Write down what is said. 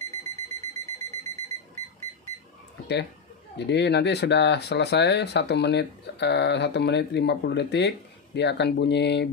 Oke, jadi nanti sudah selesai 1 menit 50 detik, dia akan bunyi.